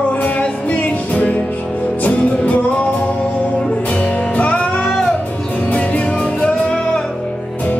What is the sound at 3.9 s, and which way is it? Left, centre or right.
Music, left.